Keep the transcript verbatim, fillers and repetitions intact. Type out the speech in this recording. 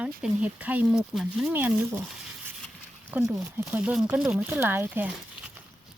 มันเป็นเห็ดไข่มุกนั่นมันแม่นอยู่บ่ คนดูให้ข่อยเบิ่งคนดูมันก็หลายแท้